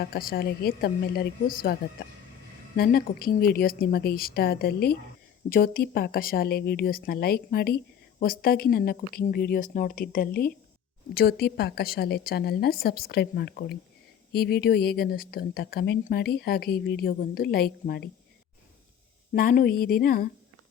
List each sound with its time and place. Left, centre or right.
0.0 s a woman's voice: left
19.3 s speech: left